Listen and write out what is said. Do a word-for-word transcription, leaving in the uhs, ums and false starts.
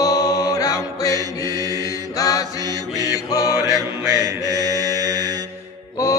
Ora mkweni ngasi wikore mwene.